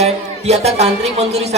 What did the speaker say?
आहे, ती आता तांत्रिक मंजुरी.